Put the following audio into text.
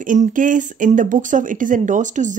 In case in the books of it is endorsed to Z.